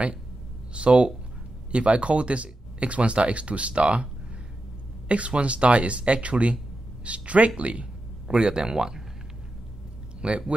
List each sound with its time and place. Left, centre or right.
0.7 s speech: right
5.0 s speech: right
8.6 s speech: right
10.2 s speech: right